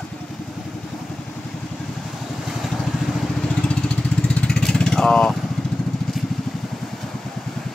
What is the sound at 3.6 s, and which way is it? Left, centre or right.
Vehicle, centre.